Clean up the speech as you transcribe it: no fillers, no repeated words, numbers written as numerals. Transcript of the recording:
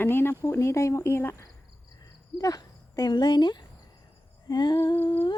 อันนี้น้ำพุนี้ได้มอกอี้ละ เด้อ เต็มเลยเนี่ย เออ